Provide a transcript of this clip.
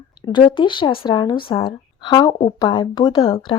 ज्योतिषशास्त्रानुसार हा उपाय बुध.